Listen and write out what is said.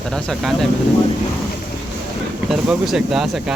तर असा कांदा आहे मित्रांनो. तर बघू शकता असा.